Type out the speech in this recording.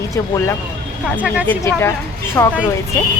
যে বললাম মেয়েদের যেটা শখ রয়েছে।